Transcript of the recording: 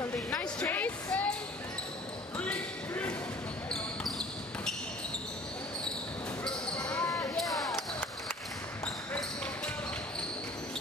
Nice chase.